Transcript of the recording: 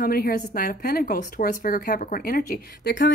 Coming in here as this Knight of Pentacles, Taurus, Virgo, Capricorn energy. They're coming